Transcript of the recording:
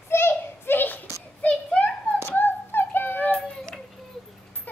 C'est.